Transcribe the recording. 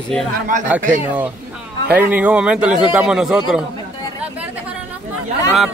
Sí. Ah, que no. En ningún momento le insultamos nosotros. Ah,